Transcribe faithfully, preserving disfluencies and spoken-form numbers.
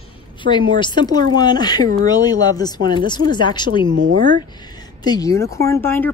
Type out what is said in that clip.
For a more simpler one, I really love this one, and this one is actually more the unicorn binder.